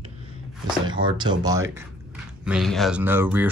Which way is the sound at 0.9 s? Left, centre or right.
Centre.